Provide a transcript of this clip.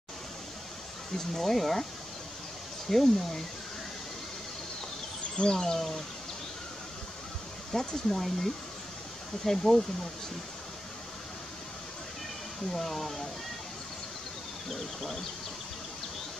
Die is mooi hoor. Die is heel mooi. Wow. Dat is mooi nu. Dat hij bovenop zit. Wow. Leuk hoor.